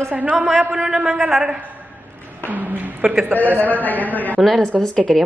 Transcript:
O sea, no, me voy a poner una manga larga. Porque está fresco. Una de las cosas que quería